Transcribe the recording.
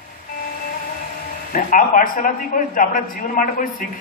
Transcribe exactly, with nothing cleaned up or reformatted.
ને આ પાઠશાલાથી કોઈ આપણા જીવન માટે કોઈ શીખ.